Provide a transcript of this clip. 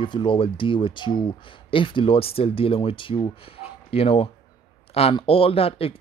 If the Lord will deal with you, if the Lord's still dealing with you, you know, and all that.